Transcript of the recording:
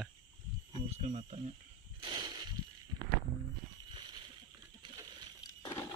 Luruskan matanya.